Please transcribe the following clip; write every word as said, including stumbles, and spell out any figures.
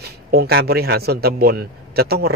องค์การบริหารส่วนตำบลจะต้อง